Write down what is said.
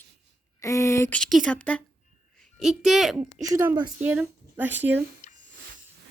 Küçük hesapta. İlk de şuradan başlayalım. Başlayalım.